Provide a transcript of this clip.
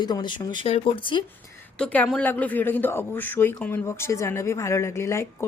তোমাদের সঙ্গে শেয়ার করছি। তো কেমন লাগলো ভিডিওটা কিন্তু অবশ্যই কমেন্ট বক্সে জানাবে, ভালো লাগলে লাইক।